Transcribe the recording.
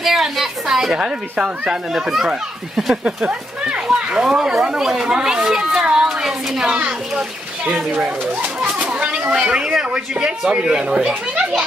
There on that side. Yeah, how did we sound standing up in front? Oh, run away, run away. The big kids are always, you know. Andy ran away. Running away. Trina, what'd you get, Somebody ran away.